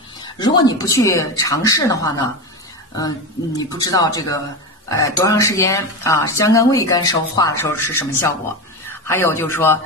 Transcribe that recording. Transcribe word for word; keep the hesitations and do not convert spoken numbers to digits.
如果你不去尝试的话呢，嗯，你不知道这个呃多长时间啊，香干未干时候化的时候是什么效果。还有就是说。